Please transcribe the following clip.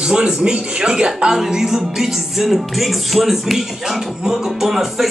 One is me. He got all of these little bitches and the biggest one is me. Keep a mug up on my face.